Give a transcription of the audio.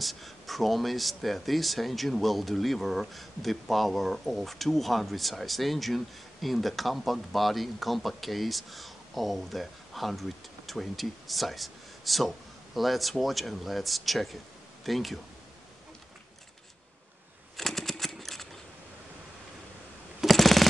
Promised that this engine will deliver the power of 200 size engine in the compact body, in compact case of the 120 size. So let's watch and let's check it. Thank you.